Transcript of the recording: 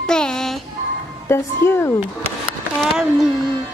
That's you.